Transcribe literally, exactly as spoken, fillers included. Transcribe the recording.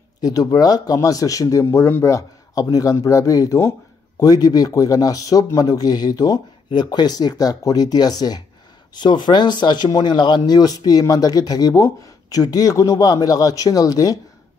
এইটোৰ পৰা comment section দি মৰম পৰা আপুনি খান পৰা বি এইটো কৈ দিবি কৈ কানা চব মানুহকে সেইটো ৰিকুৱেষ্ট একটা কৰি দি আছে। চ' ফ্ৰেণ্ডছ, আজি মৰ্ণিং লগা নিউজ বি ইমান তাকে থাকিব। যদি কোনোবা আমি লগা চেনেল দি।